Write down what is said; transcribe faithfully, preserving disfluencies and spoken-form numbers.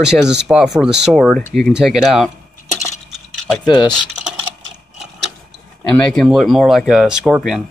He has a spot for the sword. You can take it out like this and make him look more like a scorpion.